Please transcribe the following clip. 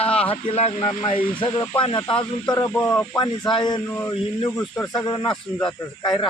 हाती लागणार नाही. सगळं पाण्यात अजून तर पाणीच आहे, निघूस तर सगळं नासून जातं काय.